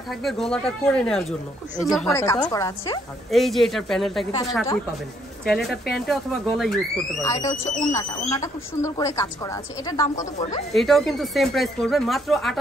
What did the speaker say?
থাকবে গলাটা করে নেওয়ার জন্য। খুব সুন্দর করে কাজ করা আছে। আর এই যে এটার প্যানেলটা কিন্তু সাথেই পাবেন, চাইলে এটা প্যান্টে অথবা গলায় ইউজ করতে পারবেন। আর এটা হচ্ছে ওড়নাটা, ওড়নাটা খুব সুন্দর করে কাজ করা আছে। এটার দাম কত পড়বে? এটাও কিন্তু সেম প্রাইস পড়বে মাত্র।